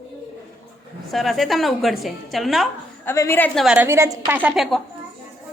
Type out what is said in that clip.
સરસ, એ તમને ઉઘડશે. ચલો, 9. હવે વિરાજનો વારો. વિરાજ, પાસા ફેંકો.